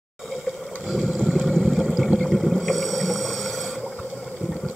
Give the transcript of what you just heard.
(no speech)